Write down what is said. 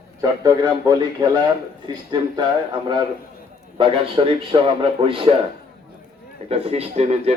চট্টগ্রাম বলি খেলার সিস্টেমটা আমরা বাগান শরীফ সহ আমরা বৈশা একটা সিস্টেমে যে।